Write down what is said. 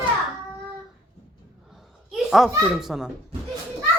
Aferin sana.